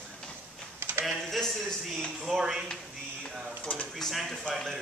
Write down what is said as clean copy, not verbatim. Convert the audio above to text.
And this is the glory for the Presanctified liturgy.